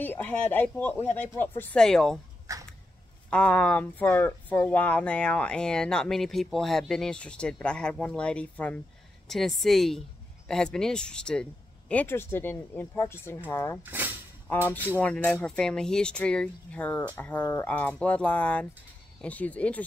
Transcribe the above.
We have April up for sale for a while now, and not many people have been interested, but I had one lady from Tennessee that has been interested in purchasing her. She wanted to know her family history, her bloodline, and she was interested.